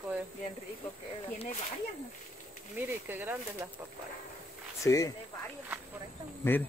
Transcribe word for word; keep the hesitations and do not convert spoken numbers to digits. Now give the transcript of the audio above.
Es bien rico queda. Tiene varias, ¿no? Mire qué grandes las papayas. Sí. Tiene varias. Por ahí están. Mire.